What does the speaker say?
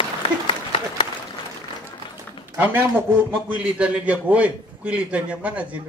Amea makwilitanĩlya kũĩ, kwilitania mana syĩndũ.